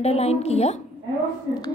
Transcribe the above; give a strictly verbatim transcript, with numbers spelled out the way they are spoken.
Underline किया।